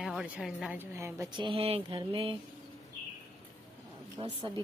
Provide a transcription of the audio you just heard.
और झरना जो है बचे हैं घर में। बस अभी।